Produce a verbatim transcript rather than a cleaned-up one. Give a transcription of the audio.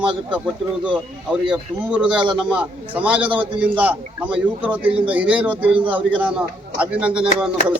ಸಮಾಜಕ್ಕೆ ಕೊಟ್ಟಿರುವುದು ಅವರಿಗೆ ತುಂಬ ಹೃದಯದ ನಮ್ಮ ಸಮಾಜದ ವತಿಯಿಂದ, ನಮ್ಮ ಯುವಕರ ವತಿಯಿಂದ, ಹಿರಿಯರ ವತಿಯಿಂದ ಅವರಿಗೆ ನಾನು ಅಭಿನಂದನೆಗಳನ್ನು ಸಲ್ಲಿಸ್ತೇನೆ.